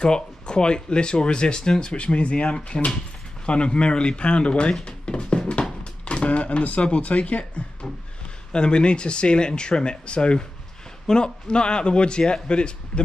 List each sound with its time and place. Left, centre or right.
0.0 s a man's voice: centre
4.8 s a sound: left
7.2 s a man's voice: left